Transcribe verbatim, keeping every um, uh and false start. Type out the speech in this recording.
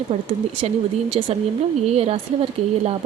పడుతుంది. శని ఉదయించే సమయంలో ఏ ఏ రాశుల వారికి ఏ ఏ లాభాలు.